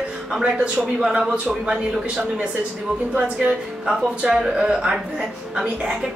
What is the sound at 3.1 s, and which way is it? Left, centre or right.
Speech, right.